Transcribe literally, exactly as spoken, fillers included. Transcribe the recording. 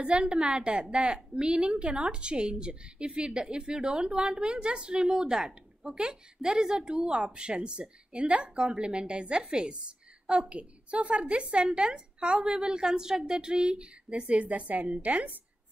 Doesn't matter, the meaning cannot change. If you if you don't want means just remove that. Okay, there is a two options in the complementizer phase. Okay, so for this sentence, how we will construct the tree? This is the sentence.